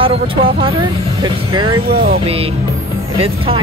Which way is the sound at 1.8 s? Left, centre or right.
Right.